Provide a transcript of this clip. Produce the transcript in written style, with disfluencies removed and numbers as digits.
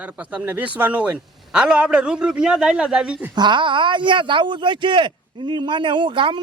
સરપંચ, તમને વિશ્વા ન હોય ને, હાલો આપણે રૂબરૂ ત્યાં જ આયલા જ આવી. હા, અહીંયા જવું જોઈએ. એની માને હું ગામ.